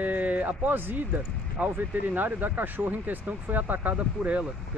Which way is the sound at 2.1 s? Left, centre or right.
Right.